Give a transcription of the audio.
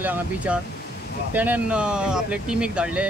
हांगा बिचार. तेणेन आपले टिमीक धाडले.